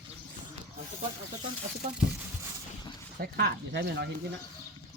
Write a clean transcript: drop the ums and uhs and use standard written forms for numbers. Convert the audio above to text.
เอาซะก่อน เอาซะก่อน เอาซะก่อน ใช้ขาดอยู่ใช้แม่น้อยเห็นที่นะ